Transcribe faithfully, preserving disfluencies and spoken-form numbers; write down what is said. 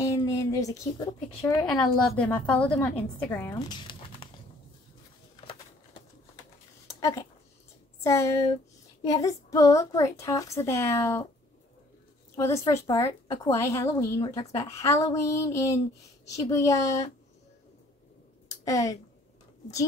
And then there's a cute little picture, and I love them. I follow them on Instagram. Okay, so you have this book where it talks about, well, this first part, A Kawaii Halloween, where it talks about Halloween in Shibuya, uh,